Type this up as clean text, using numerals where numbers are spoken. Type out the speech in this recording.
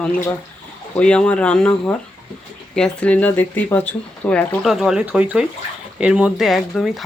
অন্ধকার। ওই আমার রান্নাঘর, গ্যাস সিলিন্ডার দেখতেই পাচ্ছ। তো এতটা জলে থই থই, এর মধ্যে একদমই।